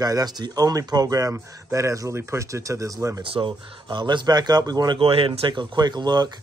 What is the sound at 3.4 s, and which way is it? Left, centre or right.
A man's voice, right.